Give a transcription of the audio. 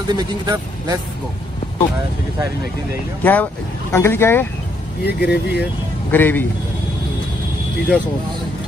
Making की तरफ, let's go. सारी मेकिंग देख लो। क्या है अंकल जी, क्या है ये? ग्रेवी है। Gravy, pizza sauce.